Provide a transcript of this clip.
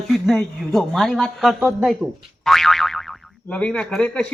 કશું જ નહીં ગયું. જો મારી વાત કરતો જ નહીં તું. લવિંગના ઘરે કશું.